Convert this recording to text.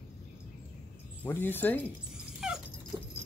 What do you see?